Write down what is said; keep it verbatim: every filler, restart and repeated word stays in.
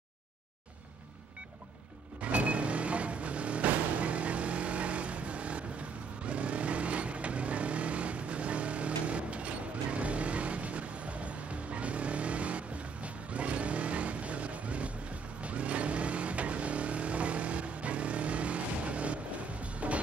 (no speech)